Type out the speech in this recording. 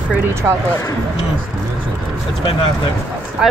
Fruity chocolate. It's fantastic. I